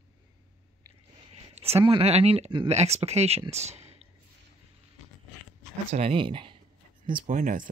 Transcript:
Someone, I need the explications. That's what I need. This boy knows.